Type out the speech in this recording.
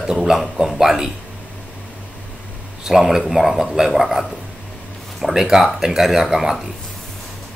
Terulang kembali. Assalamualaikum warahmatullahi wabarakatuh. Merdeka, NKRI harga mati.